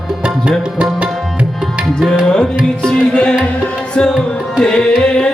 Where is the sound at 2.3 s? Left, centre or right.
Centre.